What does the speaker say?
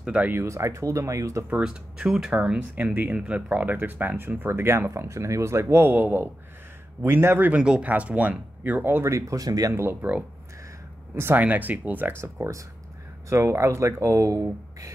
Did I use? I told him I used the first two terms in the infinite product expansion for the gamma function. And he was like, whoa, whoa, whoa. We never even go past one. You're already pushing the envelope, bro. Sine x equals x, of course. So I was like, okay.